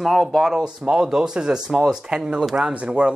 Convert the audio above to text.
Small bottles, small doses as small as 10 milligrams, and where a